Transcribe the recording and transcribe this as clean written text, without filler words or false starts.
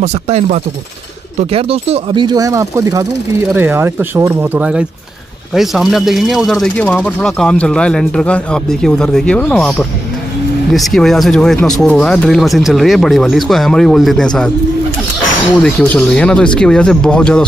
समझ सकता है इन बातों को। तो खैर दोस्तों अभी जो है मैं आपको दिखा दूं कि अरे यार एक तो शोर बहुत हो रहा है गाइस। गाइस सामने आप देखेंगे उधर देखिए वहाँ पर थोड़ा काम चल रहा है लेंटर का, आप देखिए उधर देखिए ना वहाँ पर, जिसकी वजह से जो है इतना शोर हो रहा है। ड्रिल मशीन चल रही है बड़ी वाली, इसको हैमर भी बोल देते हैं शायद, वो देखिए वो चल रही है ना, तो इसकी वजह से बहुत ज़्यादा।